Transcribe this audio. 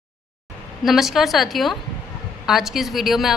नमस्कार साथियों, आज की इस वीडियो में।